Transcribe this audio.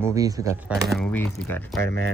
Movies, we got Spider-Man movies, we got Spider-Man.